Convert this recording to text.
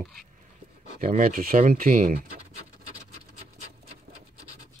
Got a match of 17.